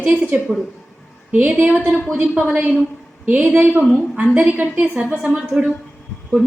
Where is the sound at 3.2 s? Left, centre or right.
Right.